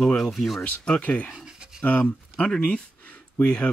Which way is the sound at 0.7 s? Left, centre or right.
Left.